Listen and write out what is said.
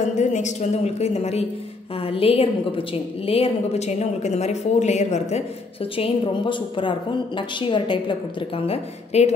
வந்து நெக்ஸ்ட் வந்து உங்களுக்கு இந்த மாதிரி லேயர் முகப்பு செயின். லேயர் முகப்பு செயினில் உங்களுக்கு இந்த மாதிரி 4 லேயர் வருது. ஸோ செயின் ரொம்ப சூப்பராக இருக்கும். நக்ஷி வர டைப்பில் கொடுத்துருக்காங்க. ரேட்.